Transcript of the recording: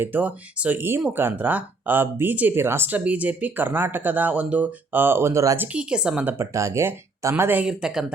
So ಈ ಮುಖಾಂತರ BJP, ರಾಷ್ಟ್ರ ಬಿಜೆಪಿ ಕರ್ನಾಟಕದ ಒಂದು ರಾಜಕೀಯಕ್ಕೆ ಸಂಬಂಧಪಟ್ಟ ಹಾಗೆ ತಮ್ಮದೇ ಆಗಿರ್ತಕ್ಕಂಥ.